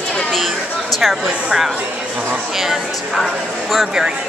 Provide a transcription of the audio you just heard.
Would be terribly proud, and we're very